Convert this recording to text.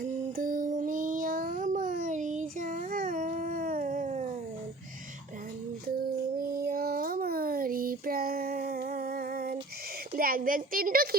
তুমি আমারই জান, প্রাণ তুমি আমারই প্রাণ। দেখ দেখ চিন্টু।